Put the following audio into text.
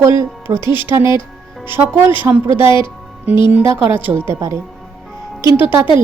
সকল প্রতিষ্ঠানের, সকল সম্প্রদায়ের নিন্দা করা চলতে পারে, কিন্তু তাতে।